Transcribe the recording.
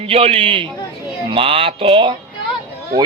অঞ্জলি মাত।